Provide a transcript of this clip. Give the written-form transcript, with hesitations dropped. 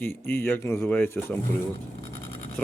І як називається сам прилад.